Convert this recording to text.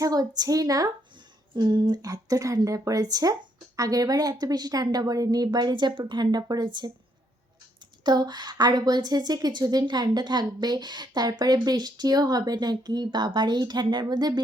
করছেই না। এত ঠান্ডা পড়েছে, আগের বারে এত বেশি ঠান্ডা পড়েনি, এবারে যা ঠান্ডা পড়েছে। তো আরও বলছে যে কিছুদিন ঠান্ডা থাকবে, তারপরে বৃষ্টিও হবে নাকি। বাবার এই ঠান্ডার মধ্যে।